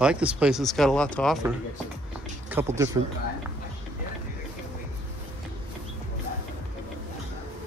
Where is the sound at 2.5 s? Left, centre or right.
Centre.